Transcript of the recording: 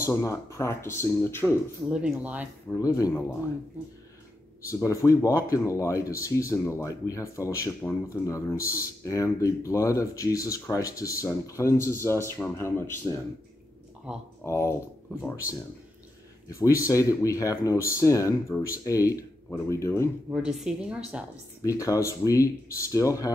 Also not practicing the truth. Living a lie. We're living the lie. Mm-hmm. So, but if we walk in the light as he's in the light, we have fellowship one with another, and the blood of Jesus Christ, his Son, cleanses us from how much sin? All. All of our sin. If we say that we have no sin, verse 8, what are we doing? We're deceiving ourselves. Because we still have